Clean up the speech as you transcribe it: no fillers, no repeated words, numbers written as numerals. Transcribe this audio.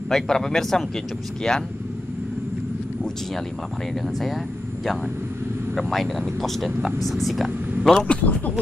Baik para pemirsa, mungkin cukup sekian uji nyali malam hari ini dengan saya. Jangan bermain dengan mitos dan tetap saksikan Lorong.